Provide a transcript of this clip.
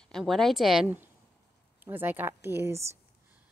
And what I did was I got these.